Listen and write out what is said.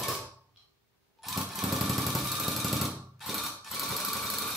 (no speech)